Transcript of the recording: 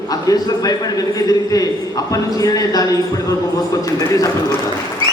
ఆ కేసులకు భయపడి వెనక్కి తిరిగితే అప్పటి నుంచి ఈయనే దాన్ని ఇప్పటి వరకు మోసుకొచ్చి గట్టి చప్పట్లు కొట్టాలి.